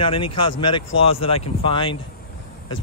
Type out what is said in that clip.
Out any cosmetic flaws that I can find, as